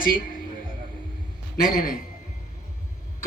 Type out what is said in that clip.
नाही नाही नाही.